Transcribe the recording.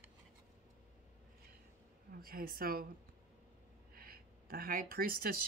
Okay, so the High Priestess